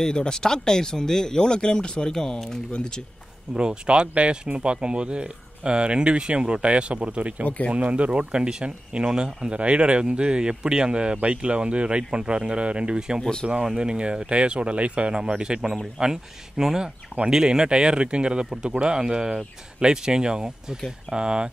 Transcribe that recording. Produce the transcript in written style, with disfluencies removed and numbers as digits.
இதோட stock tyres வந்து எவ்வளோ கிலோமீட்டர்ஸ் வரைக்கும் உங்களுக்கு வந்துச்சு? ப்ரோ, ஸ்டாக் டயர்ஸ்னு பார்க்கும்போது ரெண்டு விஷயம் ப்ரோ டயர்ஸை பொறுத்த வரைக்கும். ஒன்று வந்து ரோட் கண்டிஷன், இன்னொன்று அந்த ரைடரை வந்து எப்படி அந்த பைக்கில் வந்து ரைட் பண்ணுறாருங்கிற ரெண்டு விஷயம் பொறுத்து தான் வந்து நீங்கள் டயர்ஸோட லைஃப்பை நம்ம டிசைட் பண்ண முடியும். அண்ட் இன்னொன்று வண்டியில் என்ன டயர் இருக்குங்கிறத பொறுத்து கூட அந்த லைஃப் சேஞ்ச் ஆகும்.